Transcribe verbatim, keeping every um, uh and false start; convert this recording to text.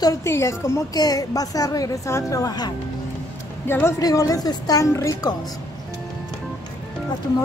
Tortillas, como que vas a regresar a trabajar. Ya los frijoles están ricos. A tu